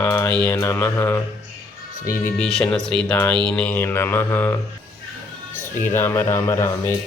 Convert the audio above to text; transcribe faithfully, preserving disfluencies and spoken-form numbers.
ఆయ నమః. శ్రీ విభీషణ శ్రీదాయినే నమః. శ్రీరామ రామ రామే.